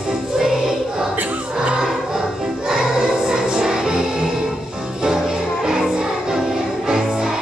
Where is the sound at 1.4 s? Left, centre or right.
Right.